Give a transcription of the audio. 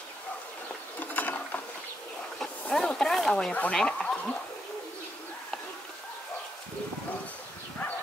La otra la voy a poner aquí.